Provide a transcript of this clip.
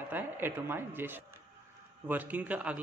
है atomisation. Working का अगला।